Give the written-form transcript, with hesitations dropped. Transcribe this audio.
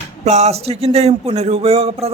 പ്ലാസ്റ്റിക്കിന്റെയും പുനരുപയോഗപ്രദ.